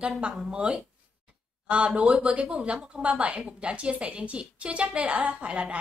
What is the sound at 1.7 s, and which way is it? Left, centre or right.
A woman's voice, right.